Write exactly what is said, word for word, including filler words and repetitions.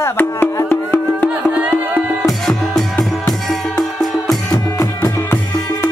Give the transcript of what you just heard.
बाजे।